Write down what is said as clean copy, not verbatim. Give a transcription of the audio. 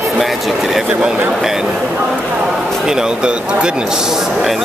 Magic at every moment, and you know, the goodness and